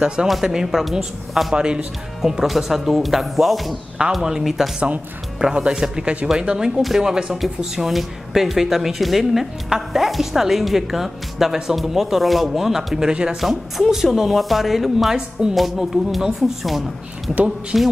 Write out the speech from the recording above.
Até mesmo para alguns aparelhos com processador da Qualcomm há uma limitação para rodar esse aplicativo. Ainda não encontrei uma versão que funcione perfeitamente nele, né? Até instalei o Gcam da versão do Motorola One na primeira geração, funcionou no aparelho, mas o modo noturno não funciona. Então tinha